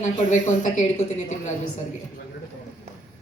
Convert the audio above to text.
ಕೊಡಬೇಕು ಅಂತ ಕೇಳ್ಕೊತೀನಿ ತಿಮ್ಮರಾಜು ಸರ್ಗೆ.